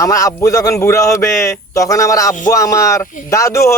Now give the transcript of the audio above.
আমার আব্বু যখন বুড়া হবে তখন আমার আব্বু আমার দাদু।